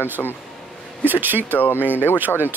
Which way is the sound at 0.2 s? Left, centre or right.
Left.